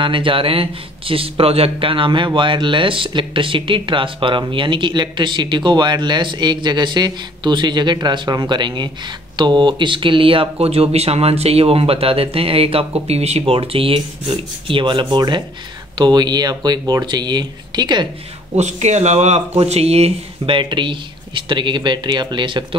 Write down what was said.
बनाने जा रहे हैं जिस प्रोजेक्ट का नाम है wireless electricity transform, यानी कि इलेक्ट्रिसिटी को वायरलेस एक जगह से दूसरी जगह ट्रांसफॉर्म करेंगे। तो इसके लिए आपको जो भी सामान चाहिए वो हम बता देते हैं। एक आपको पीवीसी बोर्ड चाहिए, जो ये वाला बोर्ड है, तो ये आपको एक बोर्ड चाहिए, ठीक है। उसके अलावा आपको चाहिए बैटरी, इस तरीके की बैटरी आप ले सकते हो।